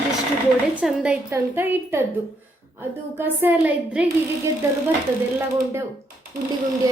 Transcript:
ಇಷ್ಟು ಗೋಡೆ ಚಂದ ಇತ್ತಂತ ಇಟ್ಟದ್ದು. ಅದು ಕಸ ಎಲ್ಲ ಇದ್ದರೆ ಹೀಗೆ ಗೆದ್ದಲು ಬರ್ತದೆ, ಎಲ್ಲ ಗುಂಡೆ ಗುಂಡಿ ಗುಂಡಿ.